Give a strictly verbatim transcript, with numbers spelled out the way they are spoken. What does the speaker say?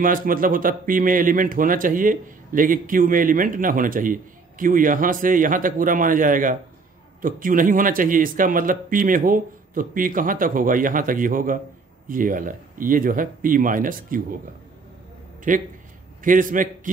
Minus मतलब होता है पी में एलिमेंट होना चाहिए लेकिन क्यू में एलिमेंट ना होना चाहिए। क्यू यहाँ से यहाँ तक पूरा माना जाएगा तो क्यू नहीं होना चाहिए, इसका मतलब पी में हो तो पी कहाँ तक होगा, यहाँ तक ये होगा, ये वाला, ये जो है P minus Q होगा, ठीक। फिर इसमें।